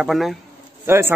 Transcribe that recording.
Apa ne?